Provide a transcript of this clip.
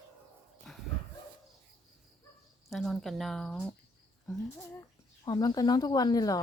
มานอนกับน้อง หอมนอนกับน้องทุกวันเลยเหรอ?